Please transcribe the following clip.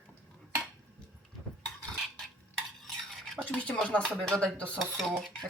Oczywiście można sobie dodać do sosu.